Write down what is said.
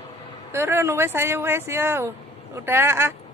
Turun wes, ayo wes yo. Udah ah.